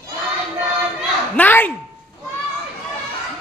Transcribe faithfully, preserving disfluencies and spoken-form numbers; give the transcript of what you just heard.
Nine.